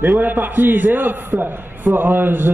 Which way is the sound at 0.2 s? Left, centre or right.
Right.